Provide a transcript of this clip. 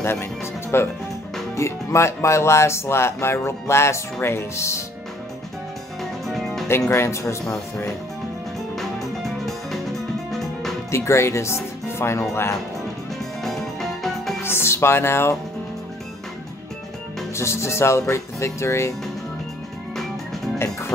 That made no sense. But my last race in Gran Turismo 3. The greatest final lap. Spun out just to celebrate the victory and